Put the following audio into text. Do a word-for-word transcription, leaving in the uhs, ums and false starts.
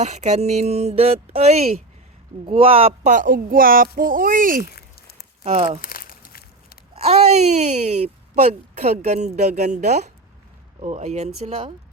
Kanindot, oy. Gwapa o gwapo, oy. Oh. Ay, pagkaganda-ganda. Oh, ayan sila, oh.